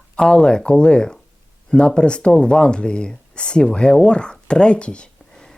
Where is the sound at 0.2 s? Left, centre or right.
Centre.